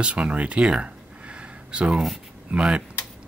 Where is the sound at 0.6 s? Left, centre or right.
Centre.